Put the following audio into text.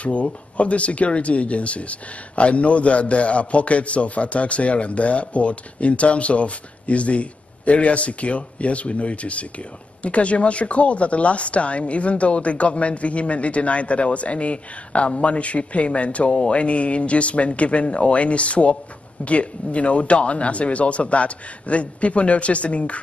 Control of the security agencies. I know that there are pockets of attacks here and there, but in terms of is the area secure? Yes, we know it is secure. Because you must recall that the last time, even though the government vehemently denied that there was any monetary payment or any inducement given or any swap done as a result of that, the people noticed an increase.